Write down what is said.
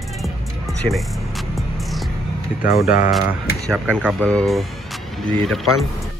Sini. Kita udah siapkan kabel di depan.